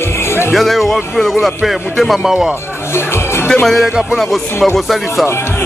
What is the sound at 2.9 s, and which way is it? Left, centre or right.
Music, left.